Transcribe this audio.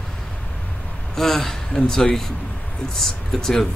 And so it's a